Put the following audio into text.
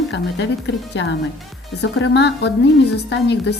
Та відкриттями. Зокрема, одним із останніх.